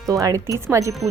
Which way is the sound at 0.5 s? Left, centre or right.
Right.